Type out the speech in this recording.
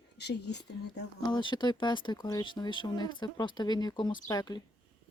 Ще їсти не давала. Але ще той пес той коричневий, що в них, це просто він в якомусь пеклі.